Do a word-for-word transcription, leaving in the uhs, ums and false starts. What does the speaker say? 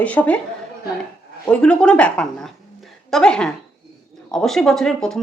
ওইসবে মানে ওইগুলো কোনো ব্যাপার না। তবে হ্যাঁ, অবশ্যই বছরের প্রথম।